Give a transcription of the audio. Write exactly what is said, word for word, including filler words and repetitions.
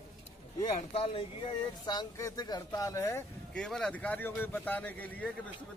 ये हड़ताल नहीं की है, एक सांकेतिक हड़ताल है, केवल अधिकारियों को बताने के लिए कि विश्वविद्यालय।